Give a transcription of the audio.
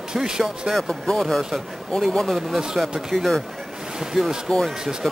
Two shots there from Broadhurst, and only one of them in this peculiar computer scoring system.